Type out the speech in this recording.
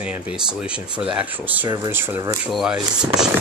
SAN-based solution for the actual servers for the virtualized machine.